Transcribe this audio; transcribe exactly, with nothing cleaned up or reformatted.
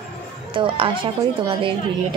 তো আশা করি তোমাদের ভিডিওটা।